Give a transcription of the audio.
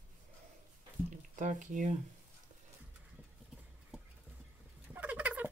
Вот так ее.